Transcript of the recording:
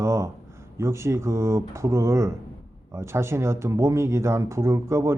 역시 그 불을 자신의 어떤 몸이기도 한 불을.